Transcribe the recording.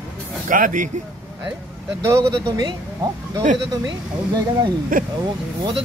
कहा दी? अरे तो दोगे तो तुम ही। हाँ? दोगे तो तुम ही। और जाएगा नहीं। वो तो।